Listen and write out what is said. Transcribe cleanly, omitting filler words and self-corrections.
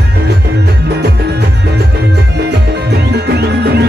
(no speech)